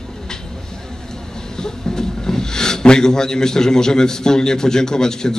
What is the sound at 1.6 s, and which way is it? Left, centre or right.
Speech, left.